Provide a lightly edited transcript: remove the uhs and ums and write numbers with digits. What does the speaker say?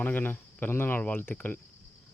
வணக்கண்ணே, பிறந்தநாள் வாழ்த்துக்கள்.